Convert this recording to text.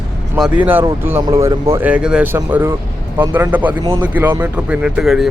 Medina റൂട്ടിൽ നമ്മൾ വരുമ്പോൾ ഏകദേശം ഒരു 12-13 കിലോമീറ്റർ പിന്നിട്ട് കഴിയുമ്പോൾ.